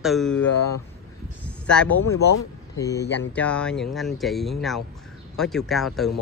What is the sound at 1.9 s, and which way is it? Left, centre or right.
Speech, left.